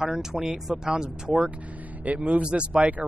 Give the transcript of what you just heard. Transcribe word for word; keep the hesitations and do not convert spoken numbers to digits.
hundred twenty-eight foot-pounds of torque. It moves this bike.